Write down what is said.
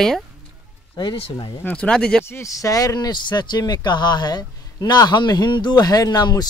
शायरी सुनाइए। सुना दीजिए। किसी शायर ने सच में कहा है, ना हम हिंदू है ना।